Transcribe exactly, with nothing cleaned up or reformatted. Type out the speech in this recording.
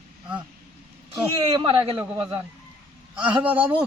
হ্যাঁ। কি এ মারা গেল গো বাজান? আর বাবু।